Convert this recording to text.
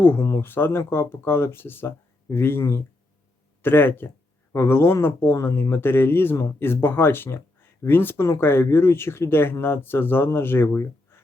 Другому всаднику Апокаліпсиса – війні. Третє. Вавилон наповнений матеріалізмом і збагаченням. Він спонукає віруючих людей гнатися за наживою.